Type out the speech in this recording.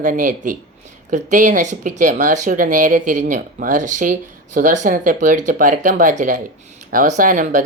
തന്നെ എത്തി. കൃത്യയെ നശിപ്പിച്ച് മഹർഷിയുടെ നേരെ തിരിഞ്ഞു. മഹർഷി സുദർശനത്തെ പേടിച്ച് പരക്കം പാച്ചിലായി. അവസാനം.